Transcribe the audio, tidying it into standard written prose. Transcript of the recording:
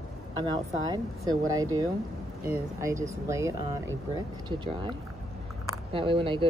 I'm outside, so what I do is I just lay it on a brick to dry. That way when I go